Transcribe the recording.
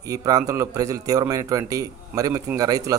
ఈ ప్రాంతంలో ప్రజలు తీవ్రమైనటువంటి, మరి ముఖ్యంగా రైతులు.